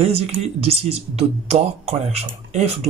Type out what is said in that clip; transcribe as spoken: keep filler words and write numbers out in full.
Basically, this is the dock connection. If the